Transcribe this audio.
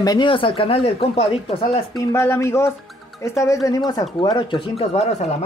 Bienvenidos al canal del compa Adictos a las Pinball, amigos. Esta vez venimos a jugar 800 varos a la